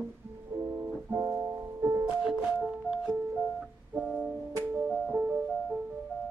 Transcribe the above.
(no speech)